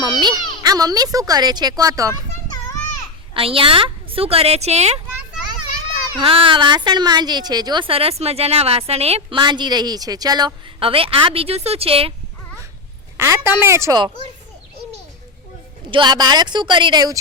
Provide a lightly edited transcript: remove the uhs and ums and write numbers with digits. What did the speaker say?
Mummy, આ mummy શું કરે છે કહો તો? અહીંયા શું કરે છે? હા, વાસણ માંજે છે. જો, સરસ મજાના વાસણ એ માંજી રહી છે. ચલો, હવે આ બીજું શું છે? આ તમે છો. જો, આ બાળક શું કરી રહ્યું છે?